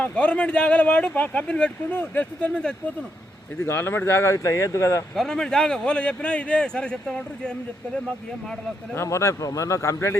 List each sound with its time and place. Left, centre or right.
0.0 s speech: centre
2.5 s a man's voice: centre
3.6 s speech: left
5.1 s a man's voice: centre
9.0 s speech: left